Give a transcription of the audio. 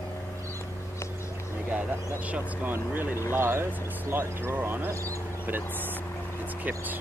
There you go, that shot's gone really low, it's got a slight draw on it, but it's kept